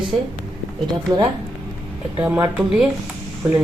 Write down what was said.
এটা আপনারা একটা মার্তুল দিয়ে খুলে।